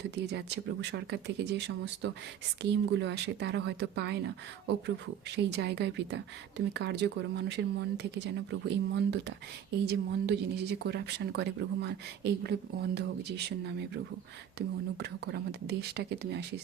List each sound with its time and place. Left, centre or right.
0.3 s speech: right
5.4 s speech: right